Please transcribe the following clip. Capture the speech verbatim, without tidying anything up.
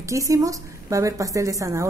Riquísimos. Va a haber pastel de zanahoria.